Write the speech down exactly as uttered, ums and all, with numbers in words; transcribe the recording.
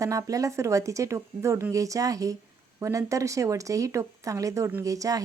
आपल्याला सुरुवातीचे टोक जोडून घ्यायचे आहे व नंतर शेवटचेही टोक चांगले जोडून घ्यायचे आहे.